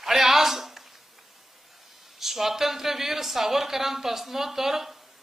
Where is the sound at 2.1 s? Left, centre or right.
Centre.